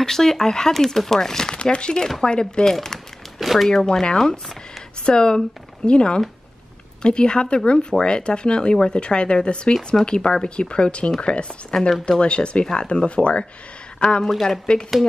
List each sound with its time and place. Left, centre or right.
0.0 s speech: centre
1.6 s speech: left
3.3 s a sound: centre
3.6 s speech: centre
5.0 s speech: left